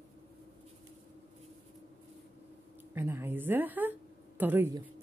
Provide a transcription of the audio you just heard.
أنا عايزاها طرية.